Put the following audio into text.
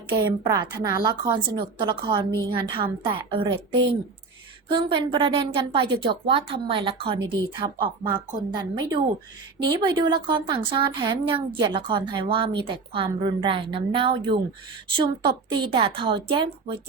เกมปรารถนาละครสนุกตัวละครมีงานทำแต่เรตติ้ง เพิ่งเป็นประเด็นกันไปหยกๆว่าทำไมละครดีๆทำออกมาคนดันไม่ดูหนีไปดูละครต่างชาติแถมยังเหยียดละครไทยว่ามีแต่ความรุนแรงน้ำเน่ายุง ชุมตบตีด่าทอแย่งผัว